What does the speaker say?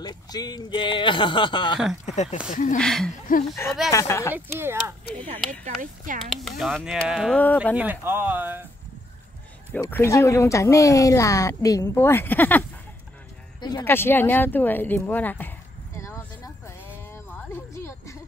Lấy chín về. Bạn nào? Rồi cứ yêu trong chẳng này là đỉnh bua. Cái gì anh nhá tôi đỉnh bua này.